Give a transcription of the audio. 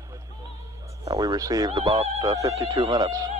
We received about 52 minutes.